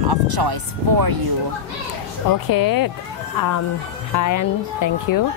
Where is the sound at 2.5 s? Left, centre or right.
Left.